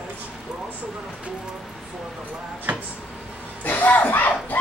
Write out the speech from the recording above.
We're also going to bore for the latches.